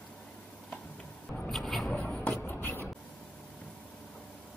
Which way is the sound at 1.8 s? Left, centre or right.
Centre.